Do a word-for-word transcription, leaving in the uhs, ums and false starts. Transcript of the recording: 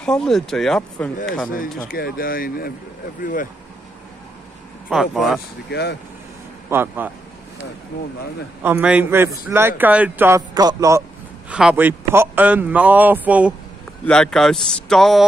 Holiday Advent calendar. Yeah, So you just go down everywhere. Right, Four places to go. Right, right. Oh, more than that, isn't it? I mean, with Lego, I've got like Harry Potter, Marvel, Lego Star.